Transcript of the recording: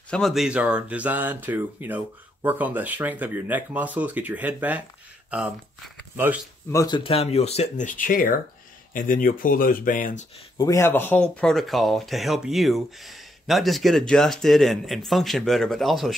Some of these are designed to, work on the strength of your neck muscles, get your head back. Most of the time you'll sit in this chair and then you'll pull those bands. But we have a whole protocol to help you not just get adjusted and function better, but also